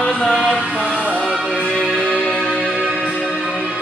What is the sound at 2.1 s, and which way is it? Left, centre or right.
Music, left.